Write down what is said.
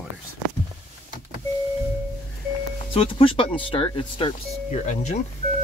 So with the push button start, it starts your engine.